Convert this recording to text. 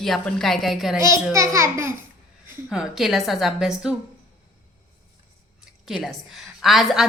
की आपण काय काय करायचं. एक तास अभ्यास. हं, केलास आज अभ्यास तू? केलास आज?